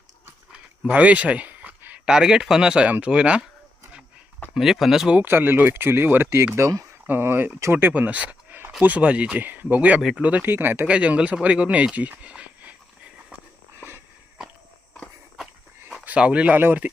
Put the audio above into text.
भावेश आहे. टार्गेट फणस आहे आमचं, होय ना? म्हणजे फणस बघूक चाललेलो ॲक्च्युली वरती एकदम छोटे फणस पुसभाजीचे. बघूया, भेटलो तर ठीक, नाही तर काय जंगल सफारी करून यायची. सावलीला आल्यावरती.